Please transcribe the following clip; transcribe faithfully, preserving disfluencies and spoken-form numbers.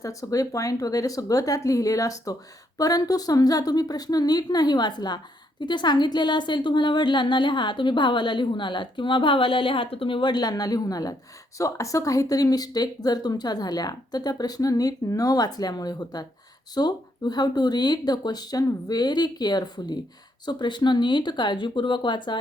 सगळे पॉईंट वगैरे सगळं त्यात लिहिलेलं असतं. परंतु समजा तुम्ही प्रश्न नीट नाही वाचला, तिथे सांगितलेलं असेल तुम्हाला वडिलांना लिहा, तुम्ही भावाला लिहून आलात किंवा भावाला लिहा तर तुम्ही वडिलांना लिहून आलात. सो असं काहीतरी मिस्टेक जर तुमच्या झाल्या तर त्या प्रश्न नीट न वाचल्यामुळे होतात. So you have to read the question very carefully. So प्रश्न नीट काळजीपूर्वक वाचा.